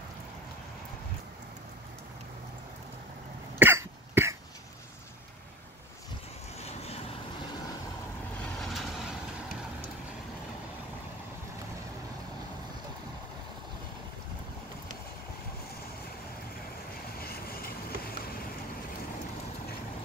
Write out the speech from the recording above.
(no speech)